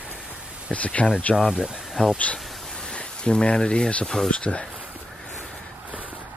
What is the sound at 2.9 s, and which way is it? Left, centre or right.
Speech, centre.